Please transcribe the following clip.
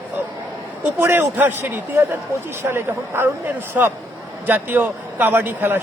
উপরে ওঠার সিঁড়ি। 2025 সালে যখন তারুণ্যের উৎসব জাতীয় কাবাডি খেলা।